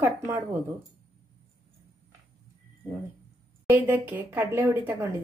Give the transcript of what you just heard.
Cut ಮಾಡ್ಬೋದು ನೋಡಿ. ಇದಕ್ಕೆ ಕಡಲೆ ಹುಡಿ ತಗೊಂಡಿದ್ದೆ.